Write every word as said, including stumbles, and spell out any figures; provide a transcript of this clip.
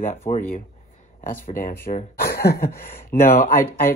that for you. That's for damn sure. No, I, I.